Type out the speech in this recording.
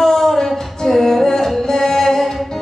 노래 들을래.